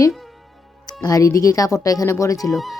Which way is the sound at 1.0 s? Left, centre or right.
Left.